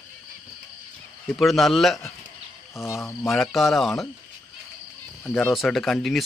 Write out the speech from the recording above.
ഇപ്പോഴും നല്ല മഴക്കാലമാണ്. 5-6 ദിവസമായിട്ട് കണ്ടിന്യൂസ്.